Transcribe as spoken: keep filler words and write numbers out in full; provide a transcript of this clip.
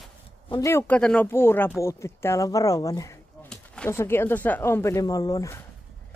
On liukkaita nuo puurapuut, pitää olla varovainen. Tuossakin on tuossa ompelimon luona.